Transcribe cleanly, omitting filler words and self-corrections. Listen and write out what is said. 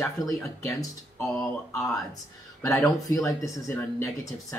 Definitely against all odds, but I don't feel like this is in a negative sense.